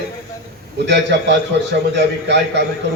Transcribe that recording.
उद्याच्या 5 वर्षामध्ये आम्ही काय काम करू.